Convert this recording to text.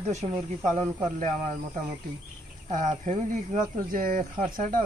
দেশি মুরগি পালন করলে আমার মোটামুটি ফ্যামিলিগত যে খরচাটা।